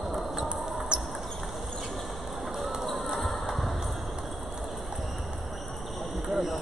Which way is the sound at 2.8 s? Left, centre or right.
Centre.